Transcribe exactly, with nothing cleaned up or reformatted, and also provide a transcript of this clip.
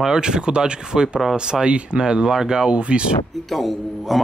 Maior dificuldade que foi para sair, né, largar o vício? Então, a